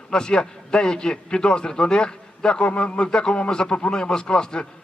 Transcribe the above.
У нас є деякі підозри до них, декому ми запропонуємо скласти.